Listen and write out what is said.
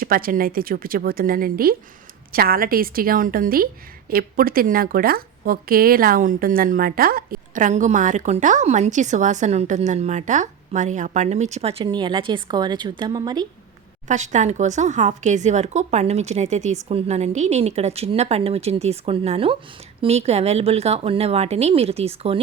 పచ్చడిని అయితే చూపించబోతున్నానండి. చాలా టేస్టీగా ఉంటుంది. ఎప్పుడు తిన్నా కూడా ఒకేలా ఉంటుందన్నమాట. రంగు మారకుండా మంచి సువాసన ఉంటుందన్నమాట. మరి ఆ పండుమిర్చి పచ్చడిని ఎలా చేసుకోవాలో చూద్దామా. మరి ఫస్ట్ దానికోసం హాఫ్ కేజీ వరకు పండుమిర్చిని అయితే తీసుకుంటున్నానండి. నేను ఇక్కడ చిన్న పండుమిర్చిని తీసుకుంటున్నాను. మీకు అవైలబుల్గా ఉన్న వాటిని మీరు తీసుకొని.